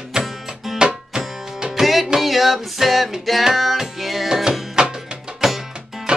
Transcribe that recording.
Pick me up and set me down again.